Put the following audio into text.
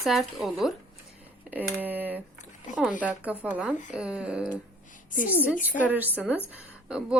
Sert olur. 10 dakika falan pişsin, çıkarırsınız. Bu.